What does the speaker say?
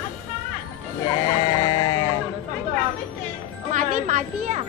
Yeah. 埋啲埋啲啊！